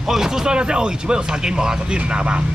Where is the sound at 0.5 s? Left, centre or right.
Right.